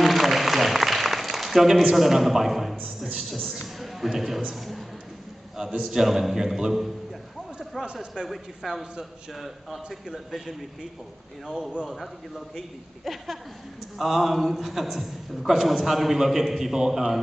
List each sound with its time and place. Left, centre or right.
0.0 s applause: centre
3.6 s a man's voice: centre
5.6 s a man's voice: centre
5.9 s a man's voice: centre
7.8 s a man's voice: centre
8.1 s a man's voice: centre
11.9 s a man's voice: centre